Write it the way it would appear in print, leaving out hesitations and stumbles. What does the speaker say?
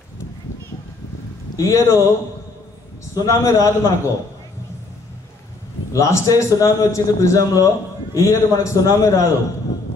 Year tsunami రాదు మనకు. Last year tsunami వచ్చింది ప్రిజంలో, ఈ ఇయర్ మనకు సునామీ రాదు.